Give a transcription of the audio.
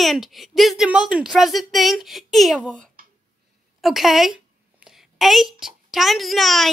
And this is the most impressive thing ever. Okay? 8 times 9.